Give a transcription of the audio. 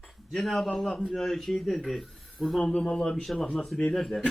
Cenab-ı Allah'ın şey dedi. Kurban olduğum Allah'ım inşallah nasip eyler de.